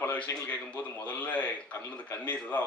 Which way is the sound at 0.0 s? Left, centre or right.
Left.